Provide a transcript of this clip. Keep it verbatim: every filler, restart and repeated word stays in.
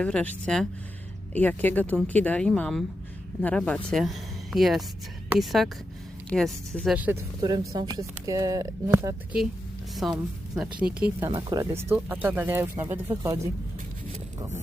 Wreszcie, jakie gatunki darii mam na rabacie. Jest pisak, jest zeszyt, w którym są wszystkie notatki, są znaczniki, ten akurat jest tu, a ta dalia już nawet wychodzi.